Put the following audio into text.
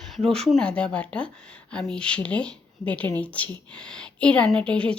রসুন আদা বাটা আমি শিলে বেটে নিচ্ছি। এই রান্নাটা এসে।